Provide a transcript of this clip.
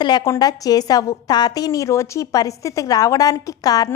లేకుండా చేశావు. తాతయ్య నీ రోజు ఈ పరిస్థితికి రావడానికి కారణం.